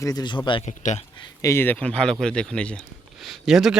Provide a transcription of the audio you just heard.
ঝোপা এক একটা। এই যে দেখুন, ভালো করে দেখুন, এই যে যেহেতু।